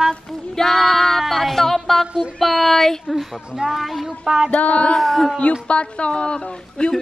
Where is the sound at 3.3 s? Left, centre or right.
Right.